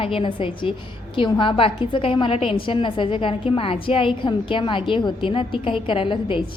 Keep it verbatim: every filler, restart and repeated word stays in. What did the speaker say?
मागे नसायची किंवा बाकीचं काही मला टेन्शन नसायचं, कारण की माझी आई खमक्या मागे होती ना, ती काही करायलाच द्यायची.